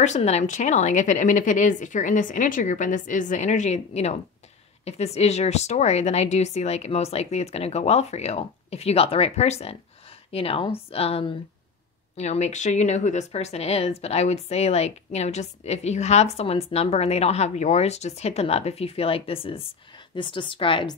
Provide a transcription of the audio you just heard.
Person that I'm channeling, if you're in this energy group and this is the energy, if this is your story, then I do see like most likely it's going to go well for you if you got the right person, you know, make sure you know who this person is. But I would say, like, just if you have someone's number and they don't have yours, just hit them up if you feel like this describes.